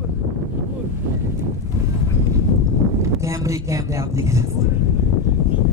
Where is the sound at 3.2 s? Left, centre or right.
Right.